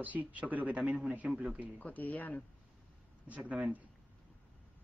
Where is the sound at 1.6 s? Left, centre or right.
Left.